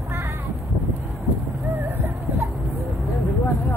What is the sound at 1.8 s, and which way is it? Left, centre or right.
Music, right.